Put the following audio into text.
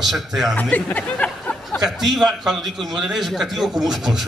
7 anni, cattiva, quando dico in modenese, cattivo come un.